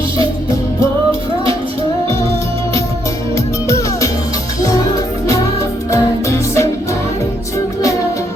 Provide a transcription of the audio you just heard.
ฉันต้องบอกรักเธอ Love, love, I need somebody to love.